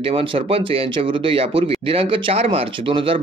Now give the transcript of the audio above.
विद्यमान सरपंच यांच्या विरुद्ध यापूर्वी दिनांक 4 मार्च 2000.